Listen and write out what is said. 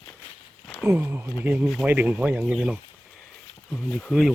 โอ้ย นี่ก็ยังมีฮอยดึงฮอยหยังอยู่พี่น้อง มันจะคืออยู่